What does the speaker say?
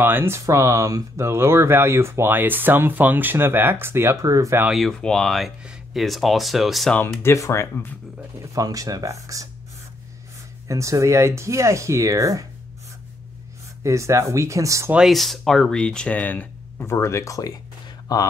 Runs from the lower value of y is some function of x, the upper value of y is also some different function of x. And so the idea here is that we can slice our region vertically.